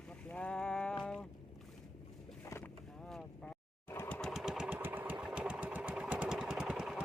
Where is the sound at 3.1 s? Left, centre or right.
Centre.